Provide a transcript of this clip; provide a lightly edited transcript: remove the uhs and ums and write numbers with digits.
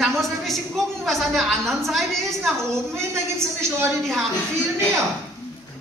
Da muss man ein bisschen gucken, was an der anderen Seite ist, nach oben hin, da gibt es nämlich Leute, die haben viel mehr.